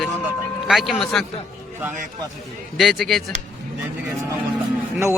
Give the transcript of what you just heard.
काय किंमत सांगता? सांगा 1.5. द्यायचं घ्यायचं? द्यायचं घ्यायचं 90. 90.